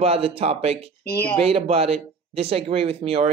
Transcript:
About the topic, debate about it, disagree with me or